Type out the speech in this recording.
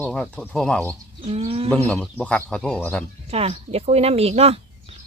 โทรมาบ่ อืม เบิ่งแล้วบ่คักเขาโทรว่าซั่น ค่ะเดี๋ยวคุยน้ำอีกเนาะ